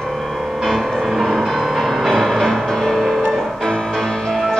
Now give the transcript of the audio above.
(no speech)